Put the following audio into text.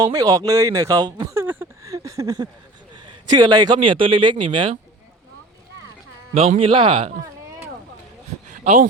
องไม่ออกเลยนะครับ ชื่ออะไรครับเนี่ยตัวเล็กๆนี่ไหม น้องมิล่า เอา